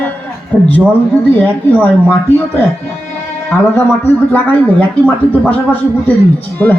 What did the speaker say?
জল যদি একই হয়, মাটিও তো একই, আলাদা মাটিতে তো লাগাই নাই, একই মাটিতে পাশাপাশি পুঁতে দিয়েছি। বলে।